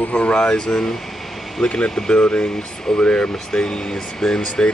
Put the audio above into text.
Horizon, looking at the buildings over there, Mercedes-Benz Stadium.